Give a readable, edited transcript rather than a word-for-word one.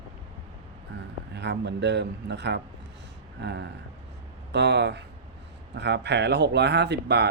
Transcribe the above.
นะครับเหมือนเดิมนะครับ ก็ นะครับแผลละ650 บาท